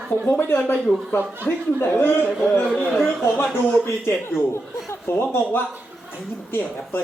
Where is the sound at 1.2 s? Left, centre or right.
Right.